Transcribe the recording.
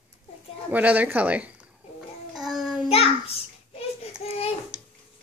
What other color?